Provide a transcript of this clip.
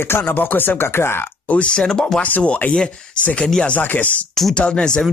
Yɛka n'abakɔsɛm kakra a, ɔhyɛ ne bɔbɔ ase wɔ ɛyɛ Sekondi Hasaacas 2007.